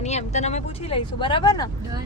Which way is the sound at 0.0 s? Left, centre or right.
Left.